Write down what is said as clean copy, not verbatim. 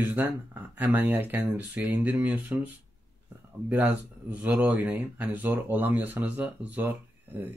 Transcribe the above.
Yüzden hemen yelkenleri suya indirmiyorsunuz. Biraz zor oynayın. Hani zor olamıyorsanız da zor.